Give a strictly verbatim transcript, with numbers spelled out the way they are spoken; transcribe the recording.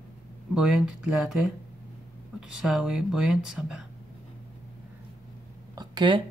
point ثلاثة وتساوي point سبعة. Okay.